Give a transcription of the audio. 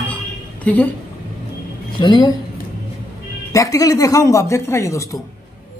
ठीक है, चलिए प्रैक्टिकली दिखाऊंगा, आप देखते रहिए दोस्तों।